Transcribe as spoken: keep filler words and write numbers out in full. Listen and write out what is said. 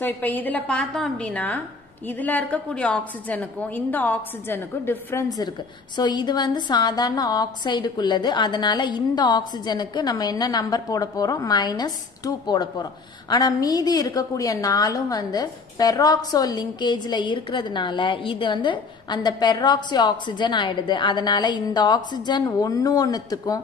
So இப்போ இதில் பார்த்தோம் அப்படின்னா இதில் இருக்கக்கூடிய ஆக்சிஜனுக்கும் இந்த ஆக்சிஜனுக்கும் டிஃப்ரென்ஸ் இருக்கு. ஸோ இது வந்து சாதாரண ஆக்சைடுக்குள்ளது. அதனால இந்த ஆக்சிஜனுக்கு நம்ம என்ன நம்பர் போட போறோம்? மைனஸ் டூ போட போறோம். ஆனால் மீதி இருக்கக்கூடிய நாலும் வந்து பெராக்சோ லிங்கேஜ்ல இருக்கிறதுனால இது வந்து அந்த பெராக்சி ஆக்சிஜன் ஆயிடுது. அதனால இந்த ஆக்சிஜன் ஒன்று ஒன்றுத்துக்கும்.